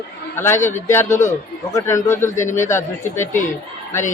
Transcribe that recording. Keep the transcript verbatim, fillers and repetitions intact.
అలాగే విద్యార్థులు ఒకటి రెండు రోజులు దీని మీద దృష్టి పెట్టి మరి.